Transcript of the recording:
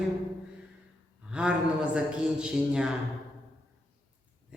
Гарного закінчення.